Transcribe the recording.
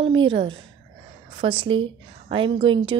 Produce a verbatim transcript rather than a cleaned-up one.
Mirror. Firstly, I am going to